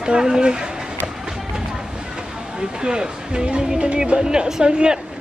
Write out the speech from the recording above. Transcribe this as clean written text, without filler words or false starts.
Tahu ni. Hari ni kita ni banyak sangat.